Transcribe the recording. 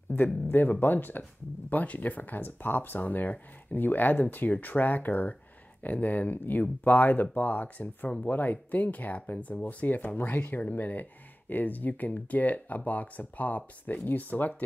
They have a bunch of different kinds of pops on there, and you add them to your tracker, and then you buy the box. And from what I think happens, and we'll see if I'm right here in a minute, is you can get a box of pops that you selected.